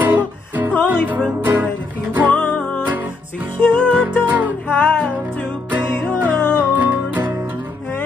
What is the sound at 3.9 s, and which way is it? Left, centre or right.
Music, right.